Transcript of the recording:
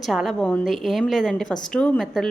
చాలా బాగుంది. ఏం లేదండి, ఫస్ట్ మెత్తళ్ళు.